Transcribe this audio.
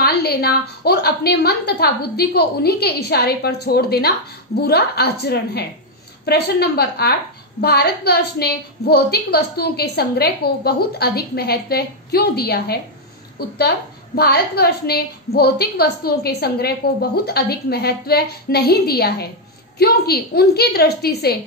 मान लेना और अपने मन तथा बुद्धि को उन्हीं के इशारे पर छोड़ देना बुरा आचरण है। प्रश्न नंबर 8, भारतवर्ष ने भौतिक वस्तुओं के संग्रह को बहुत अधिक महत्व क्यों दिया है? उत्तर, भारतवर्ष ने भौतिक वस्तुओं के संग्रह को बहुत अधिक महत्व नहीं दिया है, क्योंकि उनकी दृष्टि से।